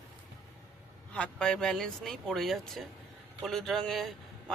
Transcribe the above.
হাত পায়ের ব্যালেন্স নেই, পড়ে যাচ্ছে। হলুদ রঙের।